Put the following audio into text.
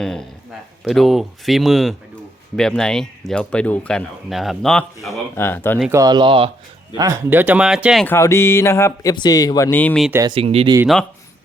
ไปดูฝีมือ ไปดู แบบไหน เดี๋ยวไปดูกันนะครับเนาะ ครับผม ตอนนี้ก็รออ่ะเดี๋ยวจะมาแจ้งข่าวดีนะครับ FC วันนี้มีแต่สิ่งดีๆเนาะ